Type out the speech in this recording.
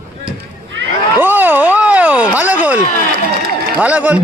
ও ও ভালো গোল, ভালো গোল।